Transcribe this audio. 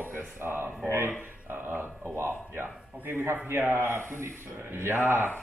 Focus for a while. Yeah. Okay, we have here Pundi. Yeah.